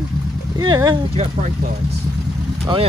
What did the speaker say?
Yeah. Do you have brake lights? Oh yeah.